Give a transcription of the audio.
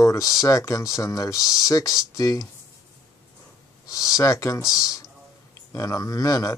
Go to seconds, and there's 60 seconds in a minute.